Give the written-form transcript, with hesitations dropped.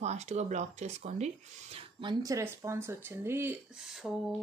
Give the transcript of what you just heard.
ఫాస్ట్గా బ్లాక్ చేసుకోండి. మంచి రెస్పాన్స్ వచ్చింది. సో.